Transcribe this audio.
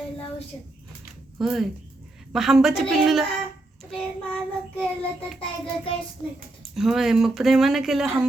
लावू शकतो. होय, मग हंबाच्या पिल्लूला प्रेमानं केलं तर टायगर काहीच नाही करत. होय, मग प्रेमानं केलं.